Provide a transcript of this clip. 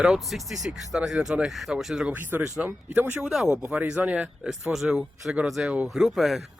Route 66 w Stanach Zjednoczonych stało się drogą historyczną i to mu się udało, bo w Arizonie stworzył swego rodzaju grupę,